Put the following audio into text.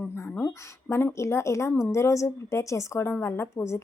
మనం ఇలా ముందు రోజు ప్రిపేర్ చేసుకోవడం వల్ల పూజకి.